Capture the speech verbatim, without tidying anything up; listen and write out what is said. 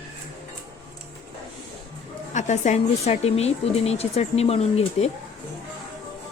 आता सँडविचसाठी मी पुदिन्याची चटणी बनवून घेते.